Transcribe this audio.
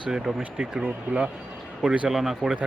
Domestic রুটগুলো পরিচালনা করে থাকে।